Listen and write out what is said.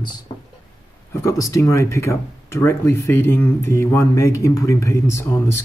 I've got the Stingray pickup directly feeding the 1 meg input impedance on the